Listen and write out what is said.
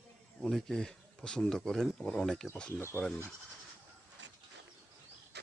অনেকে পছন্দ করেন, আবার অনেকে পছন্দ করেন না।